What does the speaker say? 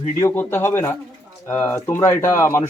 Video করতে হবে না, তোমরা এটা মানুষ।